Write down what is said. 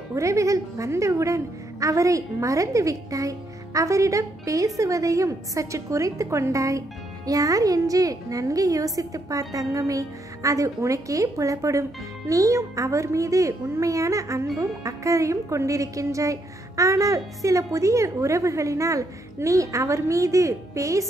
உறவுகள் வந்தவுடன் அவரை மறந்து விட்டாய். அவரிடம் பேசுவதையும் சற்று குறைத்து கொண்டாய். யார் என்று நன்கு யோசித்து பார் தங்கமே, அது உனக்கே புலப்படும். நீயும் அவர் மீது உண்மையான அன்பும் அக்கறையும் கொண்டிருக்கின்றாய். ஆனால் சில புதிய உறவுகளினால் நீ அவர் மீது பேச